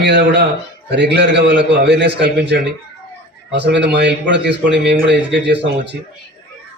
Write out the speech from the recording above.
మీద కూడా రెగ్యులర్గా వాళ్ళకు అవేర్నెస్ కల్పించండి. అవసరమైతే మా హెల్ప్ కూడా తీసుకోండి, మేము కూడా ఎడ్యుకేట్ చేస్తాం వచ్చి.